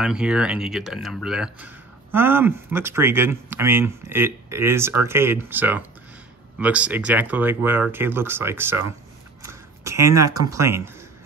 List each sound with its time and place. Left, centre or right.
0.0 s speech: centre